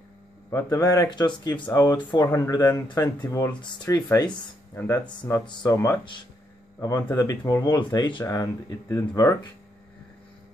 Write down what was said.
But the Varec just gives out 420 volts 3-phase, and that's not so much. I wanted a bit more voltage and it didn't work.